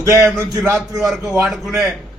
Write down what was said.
ఉదయం నుంచి రాత్రి వరకు వాడుకునే.